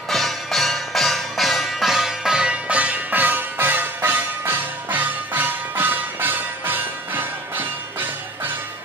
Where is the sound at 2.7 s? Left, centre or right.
Right.